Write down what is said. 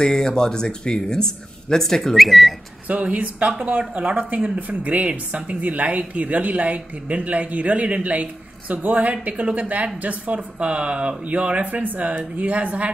Say about his experience. Let's take a look at that. So he's talked about a lot of things in different grades. Some things he liked, he really liked, he didn't like, he really didn't like. So go ahead, take a look at that. Just for your reference, he has had